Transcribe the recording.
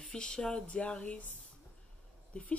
Fisher Diaries. The